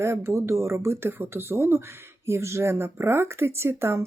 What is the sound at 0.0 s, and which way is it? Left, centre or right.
Speech, right.